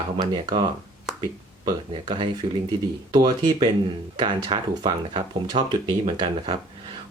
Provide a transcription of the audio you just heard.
ของมันเนี่ยก็ปิดเปิดเนี่ยก็ให้ feeling ที่ดี ตัวที่เป็นการชาร์จหูฟังนะครับ ผมชอบจุดนี้เหมือนกันนะครับ